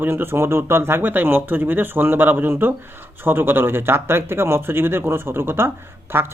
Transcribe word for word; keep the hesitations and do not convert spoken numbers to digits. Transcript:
পর্যন্ত সমুদ্র উত্তাল থাকবে, তাই মৎস্যজীবীদের সন্ধ্যেবেলা পর্যন্ত সতর্কতা রয়েছে। চার তারিখ থেকে মৎস্যজীবীদের কোনো সতর্কতা থাকছে।